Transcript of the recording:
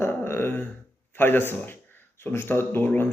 Faydası var. Sonuçta doğrulanmış.